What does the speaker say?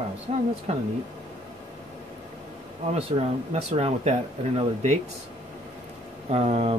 Oh, that's kind of neat. I'll mess around with that at another date.